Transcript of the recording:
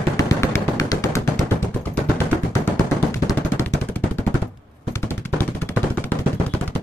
(no speech)